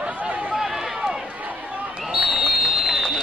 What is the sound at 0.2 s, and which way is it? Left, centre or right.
Chatter, right.